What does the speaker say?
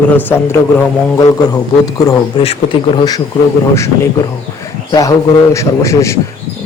গ্রহ, চন্দ্র গ্রহ, মঙ্গল গ্রহ, বুধ গ্রহ, বৃহস্পতি গ্রহ, শুক্র গ্রহ, শনি গ্রহ, রাহু গ্রহ, সর্বশেষ।